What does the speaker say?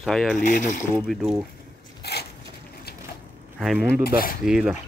Sai ali no clube do Raimundo da Fila.